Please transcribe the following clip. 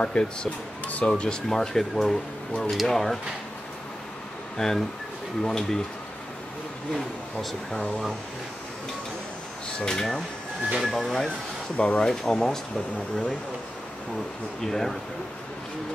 Mark it, so just mark it where we are, and we want to be also parallel. So yeah, is that about right? It's about right, almost, but not really. Yeah. Right there.